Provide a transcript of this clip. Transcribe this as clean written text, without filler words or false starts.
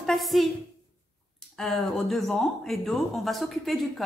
Passer au devant et dos, on va s'occuper du col.